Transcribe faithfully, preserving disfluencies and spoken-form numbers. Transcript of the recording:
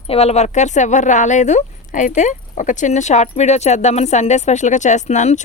ఇవాళ వర్కర్స్ ఎవరు రాలేదు. అయితే ఒక చిన్న షార్ట్ వీడియో చేద్దామని సండే స్పెషల్గా చేస్తున్నాను.